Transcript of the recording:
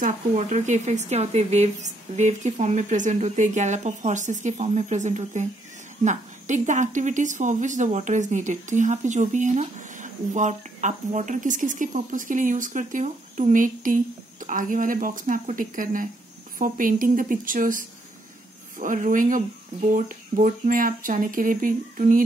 तो आपको वाटर के इफेक्ट्स क्या होते हैं, वेव के फॉर्म में प्रेजेंट होते हैं, Gallup of horses के फॉर्म में प्रेजेंट होते हैं ना। Take the activities for which the water is needed. तो यहाँ पे जो भी है ना, आप वाटर किस किस के पर्पज के लिए यूज करते हो, to make T, तो आगे वाले बॉक्स में आपको टिक करना है। For painting the pictures, for rowing a boat, boat में आप जाने के लिए भी, टू नीड।